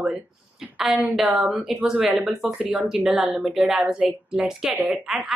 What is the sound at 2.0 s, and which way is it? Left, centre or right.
Speech, right.